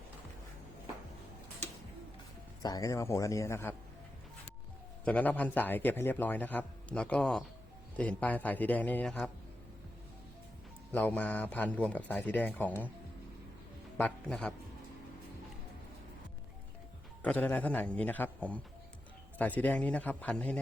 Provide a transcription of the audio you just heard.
สายก็จะมาโผล่ด้านนี้นะครับ จากนั้นเราพันสายเก็บให้เรียบร้อยนะครับ แล้วก็จะเห็นปลายสายสีแดงนี่นะครับ เรามาพันรวมกับสายสีแดงของ ปลั๊กนะครับ ก็จะได้ลักษณะอย่างนี้นะครับ ผม สายสีแดงนี้นะครับ พันให้แน่น